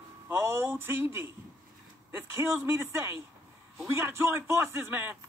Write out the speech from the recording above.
OTD. This kills me to say, but we gotta join forces, man.